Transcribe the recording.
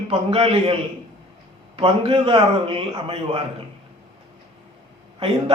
பங்காளிகள், பங்குதாரர்கள் அமைவார்கள்.